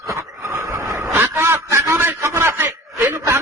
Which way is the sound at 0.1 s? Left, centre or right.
Right.